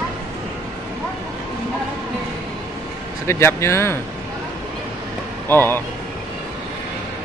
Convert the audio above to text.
Sekejapnya. Oh.